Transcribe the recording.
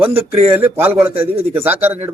ಒಂದು ಕ್ರಿಯೆಯಲ್ಲಿ ಪಾಲ್ಗೊಳ್ತಾ ಇದೀವಿ. ಇದಕ್ಕೆ ಸಹಕಾರ ನೀಡಬೇಕು.